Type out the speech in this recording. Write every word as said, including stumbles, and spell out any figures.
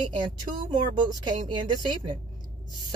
And two more books came in this evening. So